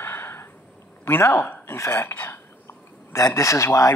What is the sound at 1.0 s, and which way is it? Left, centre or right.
Speech, left.